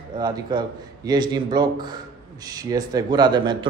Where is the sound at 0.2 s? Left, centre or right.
Centre.